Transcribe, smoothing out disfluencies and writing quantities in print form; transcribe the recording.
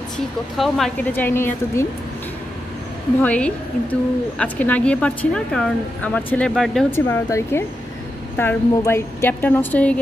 কোথাও মার্কেটে যাইনি এতদিন ভয়েই, কিন্তু আজকে না গিয়ে পারছি না, কারণ আমার ছেলের বার্থডে হচ্ছে 12 তারিখে। তার মোবাইল ট্যাবটা নষ্ট হয়ে।